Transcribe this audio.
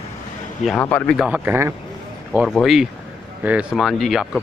यहाँ पर भी ग्राहक हैं और वही सामान जी आपको।